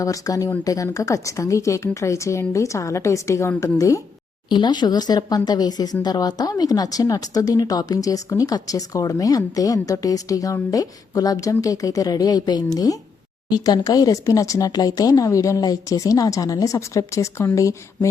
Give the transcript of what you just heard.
Lovers కానీ ఉంటే కనుక ఖచ్చితంగా ఈ కేక్ని ట్రై చేయండి, చాలా టేస్టీగా ఉంటుంది. ఇలా షుగర్ సిరప్ అంతా వేసేసిన తర్వాత మీకు నచ్చిన నట్స్తో దీన్ని టాపింగ్ చేసుకుని కట్ చేసుకోవడమే అంతే. ఎంతో టేస్టీగా ఉండే గులాబ్ జామ్ కేక్ అయితే రెడీ అయిపోయింది. మీకు కనుక ఈ రెసిపీ నచ్చినట్లయితే నా వీడియోని లైక్ చేసి నా ఛానల్ని సబ్స్క్రైబ్ చేసుకోండి. మీ